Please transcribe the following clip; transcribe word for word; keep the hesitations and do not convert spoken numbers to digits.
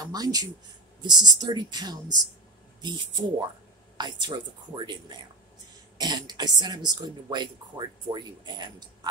Mind you, this is thirty pounds before I throw the cord in there. And I said I was going to weigh the cord for you, and